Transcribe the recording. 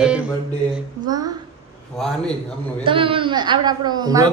Happy birthday. વાહ. વાહ નહીં, આમનો. તમે મને આપણો.